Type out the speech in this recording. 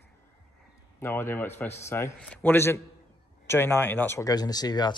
No idea what it's supposed to say. What is it? J90, that's what goes in the CVR.